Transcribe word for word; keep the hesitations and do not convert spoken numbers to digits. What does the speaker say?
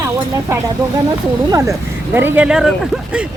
आवडल्या साड्या, दोघांना सोडून आलं. घरी गेल्यावर.